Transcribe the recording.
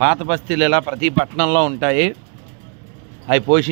పాత బస్తీలు ఇలా ప్రతి పట్టణంలో ఉంటాయి. అవి.